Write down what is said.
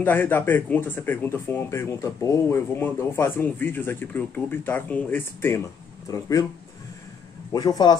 Da pergunta, se a pergunta for uma pergunta boa, eu vou fazer um vídeo aqui pro YouTube, tá? Com esse tema, tranquilo? Hoje eu vou falar